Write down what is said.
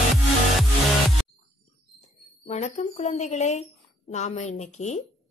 வணக்கம் குழந்தைகளே, நாம இன்னைக்கு